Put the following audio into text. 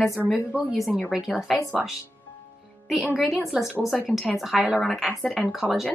Is removable using your regular face wash. The ingredients list also contains hyaluronic acid and collagen.